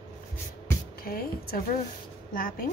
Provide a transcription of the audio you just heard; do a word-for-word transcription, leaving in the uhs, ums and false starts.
Okay, it's overlapping.